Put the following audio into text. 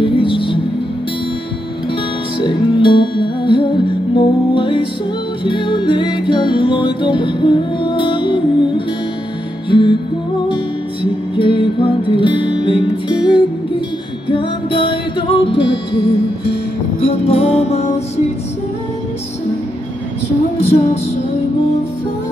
寂寞也鄉，無謂騷擾你近來動向。如果切記關掉，明天見，尷尬都不要，怕我貌似真實，裝作誰沒法。